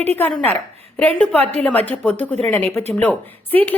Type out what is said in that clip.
భేటీ కానున్నారు. రెండు పార్టీల మధ్య పొత్తు కుదిరిన నేపథ్యంలో సీట్ల